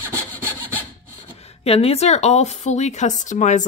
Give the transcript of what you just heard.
Yeah, and these are all fully customizable.